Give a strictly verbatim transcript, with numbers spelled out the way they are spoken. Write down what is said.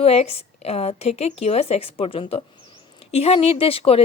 X থেকে QS x পর্যন্ত। ইহা নির্দেশ করে।